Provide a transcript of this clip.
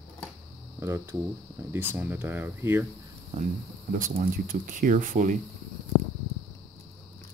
Other tool like this one that I have here, and I just want you to carefully.